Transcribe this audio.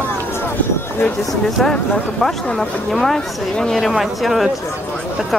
Люди залезают на эту башню, она поднимается, и они ремонтируют.